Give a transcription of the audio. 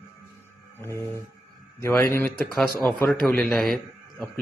आणि दिवाळीनिमित्त खास ऑफर ठेवलेले आहेत. आपली.